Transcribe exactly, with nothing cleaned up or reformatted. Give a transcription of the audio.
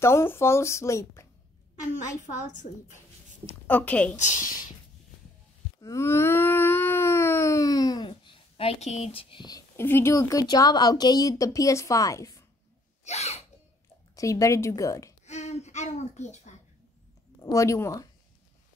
Don't fall asleep. I might fall asleep. Okay. Mm. Alright, kids. If you do a good job, I'll get you the P S five. So you better do good. Um, I don't want P S five. What do you want?